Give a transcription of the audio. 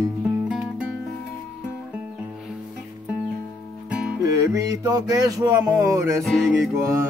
He visto que su amor es sin igual.